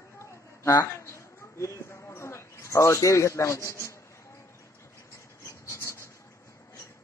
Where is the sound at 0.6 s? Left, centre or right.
Left.